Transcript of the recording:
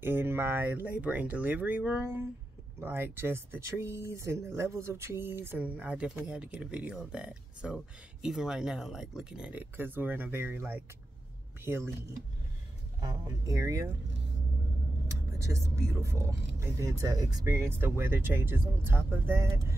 In my labor and delivery room, like just the trees and the levels of trees, and I definitely had to get a video of that. So even right now, like looking at it, because we're in a very like hilly area, but just beautiful. And then to experience the weather changes on top of that.